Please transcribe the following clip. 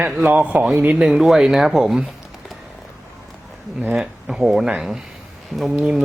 รอของอีกนิดนึงด้วยนะครับผม นะฮะโอ้โหหนัง นุ่มนิ่ม